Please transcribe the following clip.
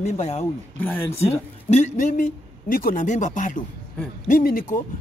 Mimba ya huyu Brian Chira. Mimi niko na mimba bado. Mimi niko.